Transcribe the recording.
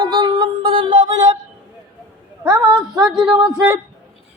Hemen.